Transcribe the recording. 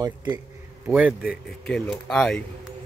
Es que puede, es que lo hay.